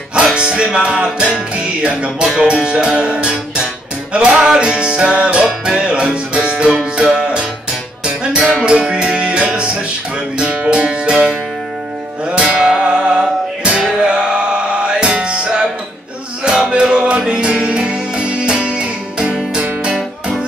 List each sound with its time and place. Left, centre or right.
0.1 s music: centre
12.5 s music: centre